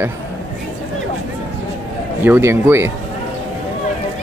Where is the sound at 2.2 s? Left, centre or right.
Centre.